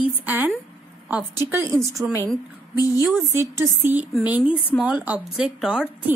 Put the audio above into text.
Is an optical instrument. We use it to see many small objects or things.